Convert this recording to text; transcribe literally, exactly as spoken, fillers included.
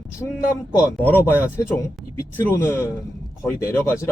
충남권 멀어봐야 세종, 이 밑으로는 거의 내려가질.